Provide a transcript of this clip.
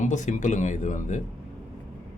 ரொம்ப சிம்பிளுங்க இது வந்து.